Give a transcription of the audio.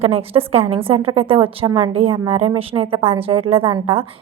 ఇంకా next scanning సెంటర్కి అయితే వచ్చామండి. ఎంఆర్ఐ మిషన్ అయితే పనిచేయట్లేదంట.